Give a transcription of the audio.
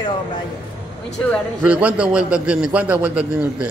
Un sugar, un sugar. ¿Pero cuántas vueltas tiene? ¿Cuántas vueltas tiene usted?